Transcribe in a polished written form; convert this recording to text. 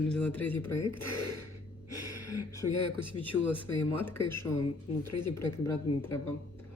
Взяла третій проєкт, що я якось відчула своєю маткою, що, ну, третій проєкт брати не треба.